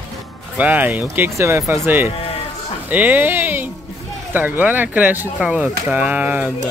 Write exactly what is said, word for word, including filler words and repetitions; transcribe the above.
Vai, o que que você vai fazer? Eita, agora a creche tá lotada.